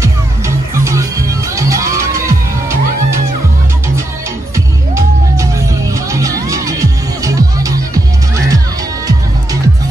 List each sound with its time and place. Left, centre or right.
0.8 s music: centre
5.9 s music: centre